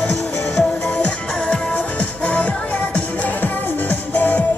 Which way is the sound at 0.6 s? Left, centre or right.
Left.